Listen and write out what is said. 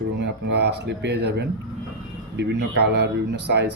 শোরুমে আপনারা আসলে পেয়ে যাবেন বিভিন্ন কালার, বিভিন্ন সাইজ।